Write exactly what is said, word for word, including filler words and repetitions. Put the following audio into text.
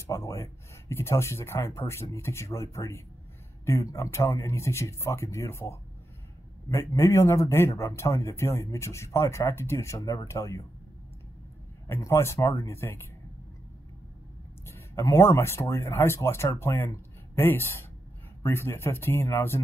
By the way. You can tell she's a kind person. You think she's really pretty. Dude, I'm telling you, and you think she's fucking beautiful. Maybe you'll never date her, but I'm telling you, the feeling is mutual. She's probably attracted to you, and she'll never tell you. And you're probably smarter than you think. And more of my story, in high school, I started playing bass briefly at fifteen, and I was in